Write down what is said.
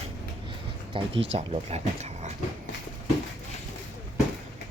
ใกล้ที่จอดรถแล้วนะคะ